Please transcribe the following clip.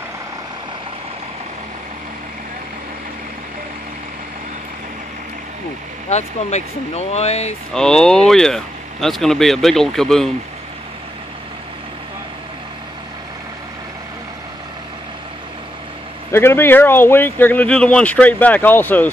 That's going to make some noise. Oh yeah, that's going to be a big old kaboom. They're going to be here all week. They're going to do the one straight back also.